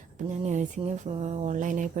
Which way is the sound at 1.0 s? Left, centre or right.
Right.